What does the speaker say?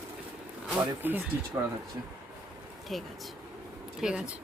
পরে ফুল স্টিচ করা থাকছে। ঠিক আছে, ঠিক আছে।